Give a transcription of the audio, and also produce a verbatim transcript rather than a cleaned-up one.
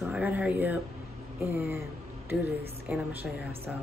So I gotta hurry up and do this, and I'm gonna show y'all. So.